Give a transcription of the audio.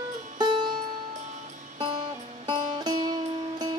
(no speech)